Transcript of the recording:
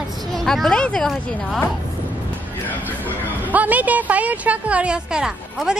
あ、ブレイズが欲しいの？あ、見て、 fire truck があるよ、スカイラ。Over.